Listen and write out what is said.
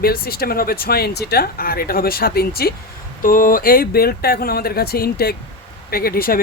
Belt সিস্টেমের হবে 6 ইঞ্চিটা, আর এটা হবে 7 ইঞ্চি। তো এই বেল্টটা এখন আমাদের কাছে ইনটেক প্যাকেট হিসাবে।